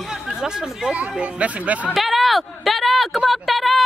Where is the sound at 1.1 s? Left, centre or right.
Centre.